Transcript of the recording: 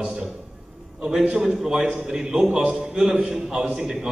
A venture which provides a very low-cost, fuel-efficient harvesting technology.